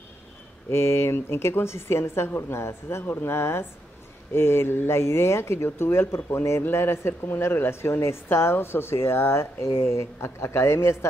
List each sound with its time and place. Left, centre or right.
0.7 s a woman's voice: left